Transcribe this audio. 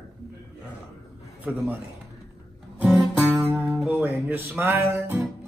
For the money. Oh, and you're smiling.